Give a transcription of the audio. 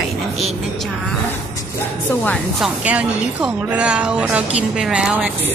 นั่นเองนะจ๊ะ ส่วนสองแก้วนี้ของเราเรากินไปแล้ว